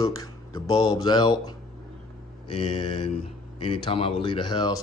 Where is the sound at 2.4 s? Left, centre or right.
Left.